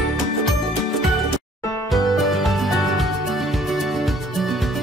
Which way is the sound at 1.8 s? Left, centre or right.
Centre.